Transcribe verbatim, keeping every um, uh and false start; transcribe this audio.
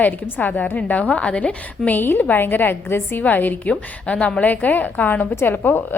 ആയിരിക്കും സാധാരണ ഉണ്ടാവുക. അതിൽ മെയിൽ ഭയങ്കര അഗ്രസീവ് ആയിരിക്കും. നമ്മളെയൊക്കെ കാണുമ്പോൾ ചിലപ്പോൾ.